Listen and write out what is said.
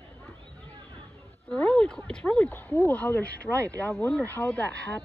It's really cool how they're striped. I wonder how that happened.